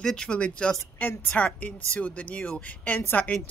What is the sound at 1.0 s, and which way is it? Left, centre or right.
Speech, left.